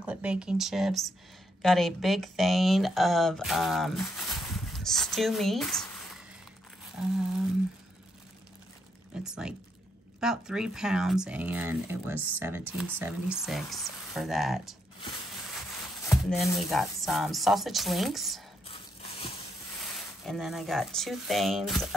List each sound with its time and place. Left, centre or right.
0.0 s speech: centre
7.0 s speech: centre
9.2 s speech: centre
16.1 s speech: centre
18.7 s a sound: centre
19.8 s speech: centre